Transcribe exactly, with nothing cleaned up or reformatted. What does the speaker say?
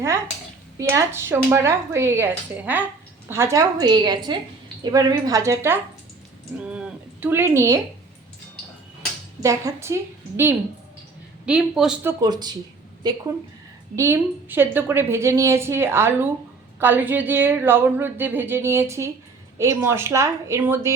হ্যাঁ, পেঁয়াজ সোমবারা হয়ে গেছে, হ্যাঁ, ভাজাও হয়ে গেছে। এবার আমি ভাজাটা তুলে নিয়ে দেখাচ্ছি। ডিম ডিম পোস্ত করছি। দেখুন, ডিম সেদ্ধ করে ভেজে নিয়েছি, আলু কালো জিরে দিয়ে লবণ হলুদ দিয়ে ভেজে নিয়েছি। এই মশলা এর মধ্যে।